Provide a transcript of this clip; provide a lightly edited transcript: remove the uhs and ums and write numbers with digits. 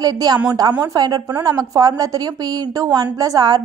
The amount find out பண்ணணும். நமக்கு formula தெரியும், P into 1 plus R.